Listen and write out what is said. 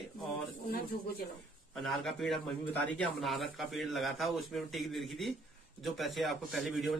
और अनार का पेड़, मम्मी बता रही कि अनार का पेड़ लगा था, उसमें टेक दे रखी थी, जो पैसे आपको पहले वीडियो में।